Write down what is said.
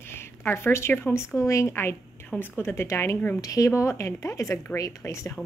Our first year of homeschooling, I homeschooled at the dining room table, and that is a great place to